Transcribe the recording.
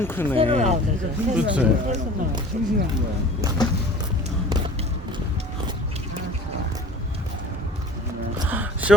크네. 새로 나오네. 그치? 새로 나오네. 싱싱한 거야.